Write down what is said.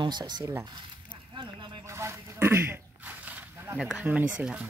Sa sila. Daghan man ni sila.